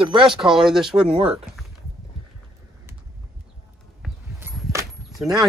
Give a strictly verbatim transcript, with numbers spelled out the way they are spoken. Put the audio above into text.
The breast collar, this wouldn't work. So now